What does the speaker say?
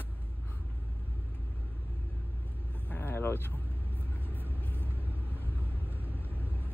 Ah, el 8.